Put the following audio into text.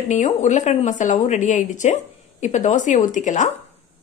சட்னியும் உருளைக்கிழங்கு மசாலாவும் ரெடி ஆயிடுச்சு. இப்போ தோசையை ஊற்றிக்கலாம்.